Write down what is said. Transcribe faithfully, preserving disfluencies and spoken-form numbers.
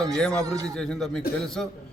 ఏం అభివృద్ధి చేసిందో మీకు తెలుసు.